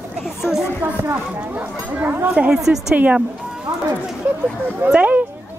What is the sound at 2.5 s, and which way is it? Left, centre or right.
Speech, centre.